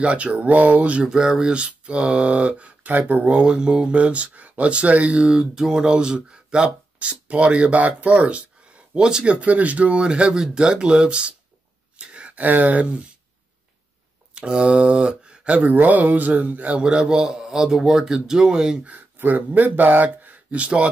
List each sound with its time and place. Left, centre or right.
0.0 s speech: right
1.0 s a man's voice: centre; by 3.3 s right
3.3 s speech: centre
14.3 s speech: centre
15.7 s mantra: right
16.8 s a man's voice: centre
18.9 s speech: right